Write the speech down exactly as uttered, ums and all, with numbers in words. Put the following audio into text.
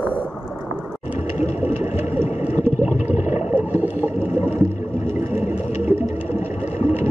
(no speech)